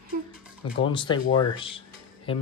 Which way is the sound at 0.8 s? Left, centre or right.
Centre.